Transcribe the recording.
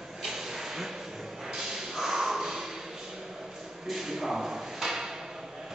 50 pounds.